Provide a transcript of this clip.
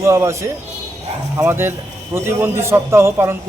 আবাসে আমাদের প্রতিবন্ধী সপ্তাহ পালন।